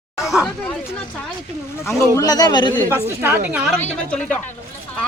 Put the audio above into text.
அங்க உள்ளதே வருது. ஃபர்ஸ்ட் ஸ்டார்டிங் ஆரம்பிக்கும் போது சொல்லிட்டோம்.